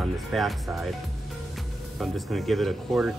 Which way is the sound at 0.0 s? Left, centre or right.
Centre.